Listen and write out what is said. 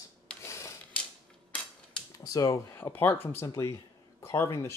So apart from simply carving the